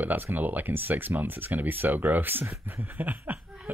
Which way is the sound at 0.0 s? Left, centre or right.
Right.